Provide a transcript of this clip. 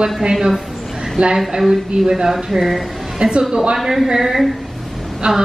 What kind of life I would be without her. And so to honor her,